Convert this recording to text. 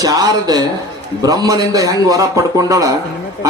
ಶಾರದೆ ಬ್ರಹ್ಮನಿಂದ ಹೆಂಗ್ ವರ ಪಡ್ಕೊಂಡಳ.